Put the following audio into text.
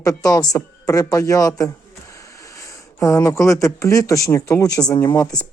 Питався припаяти. Ну, коли ти пліточник, то лучше займатися.